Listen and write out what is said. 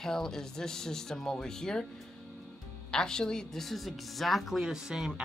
Hell is this system over here? Actually, this is exactly the same.